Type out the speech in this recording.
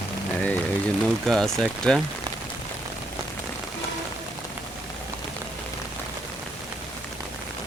এই যে নৌকা আছে একটা।